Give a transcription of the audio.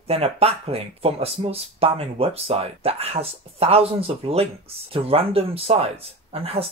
Then a backlink from a small spamming website that has thousands of links to random sites and has